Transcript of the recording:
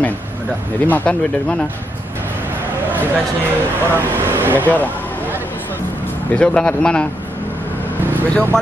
Men? Ada. Jadi makan duit dari mana? Dikasih orang. Dikasih orang. Besok berangkat kemana? Besok.